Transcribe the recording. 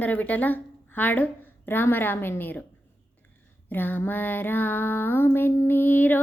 ವಿಠಲ. ಹಾಡು ರಾಮ ರಾಮೆನ್ನೀರು. ರಾಮ ರಾಮೆನ್ನೀರೋ.